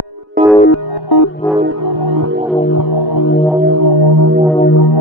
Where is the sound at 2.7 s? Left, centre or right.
Left.